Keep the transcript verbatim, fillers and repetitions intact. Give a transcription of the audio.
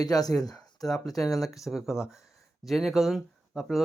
असेल तर आपल्या चॅनल नक्की सबस्क्राईब करा, जेणेकरून आपल्याला.